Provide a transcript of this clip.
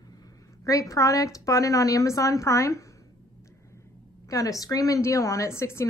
Great product. Bought it on Amazon Prime. Got a screaming deal on it, 69.